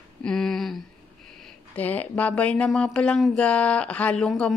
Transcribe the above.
Te, babay na, mga palangga. Halong kamo.